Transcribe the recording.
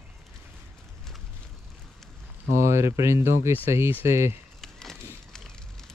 और परिंदों की सही से।